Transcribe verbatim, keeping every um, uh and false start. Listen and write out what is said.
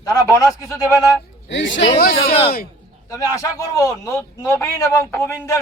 তারা বোনাস কিছু দেবে না। আমি আশা করব নবীন এবং প্রবীণদের।